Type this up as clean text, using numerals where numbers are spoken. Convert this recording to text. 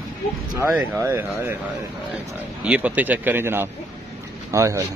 हाय हाय हाय हाय हाय। ये पत्ते चेक करें जनाब, हाय हाय।